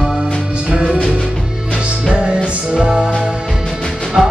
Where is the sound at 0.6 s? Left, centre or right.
Right.